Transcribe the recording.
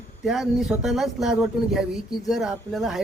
त्यांनी स्वतःलाच लाज वाटून घ्यावी की जर आपल्याला.